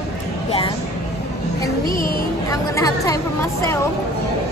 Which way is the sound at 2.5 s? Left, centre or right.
Centre.